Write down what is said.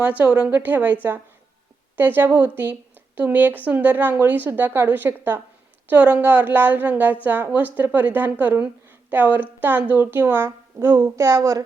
चौरंग ठेवायचा. त्याच्याभोवती तुम्ही एक सुंदर रांगोळीसुद्धा काढू शकता. चौरंगावर लाल रंगाचा वस्त्र परिधान करून त्यावर तांदूळ किंवा गहू त्यावर.